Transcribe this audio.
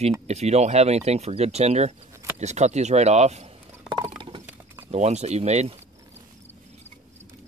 If you don't have anything for good tinder, just cut these right off, the ones that you made.